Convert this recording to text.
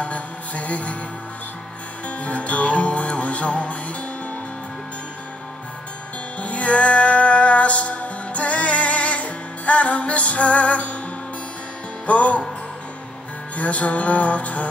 Face, even though it was only yesterday, and I miss her. Oh, yes, I loved her.